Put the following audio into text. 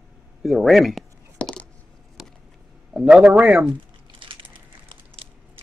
He's a Rammy. Another Ram.